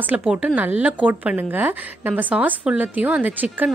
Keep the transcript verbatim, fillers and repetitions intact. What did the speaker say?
சாஸில் போட்டு நல்லா கோட் பண்ணுங்கள். நம்ம சாஸ் ஃபுல்லத்தையும் அந்த சிக்கன்.